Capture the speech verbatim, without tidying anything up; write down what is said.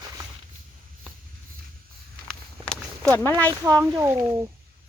สวนมะไลทองอยู่